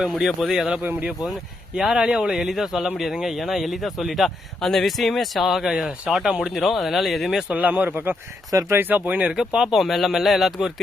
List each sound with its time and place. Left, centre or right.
0.0 s a man's voice: centre
1.7 s a man's voice: centre
6.6 s a man's voice: centre
7.5 s speech: right
9.2 s speech: right
9.7 s a man's voice: centre